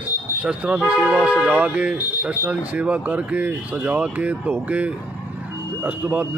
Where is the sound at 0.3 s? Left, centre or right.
Right.